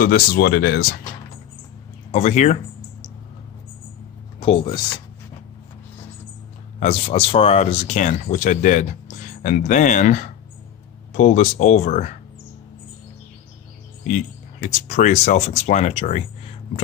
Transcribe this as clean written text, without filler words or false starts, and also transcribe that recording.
So this is what it is. Over here, pull this as far out as you can, which I did. And then pull this over. It's pretty self-explanatory.